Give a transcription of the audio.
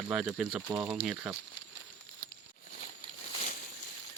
ว่าจะเป็นสปอร์ของเห็ดครับ